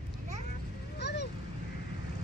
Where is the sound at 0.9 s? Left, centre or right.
Left.